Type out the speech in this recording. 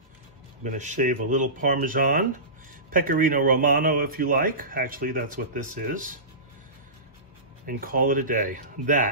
I'm gonna shave a little Parmesan, Pecorino Romano if you like. Actually, that's what this is. And call it a day. That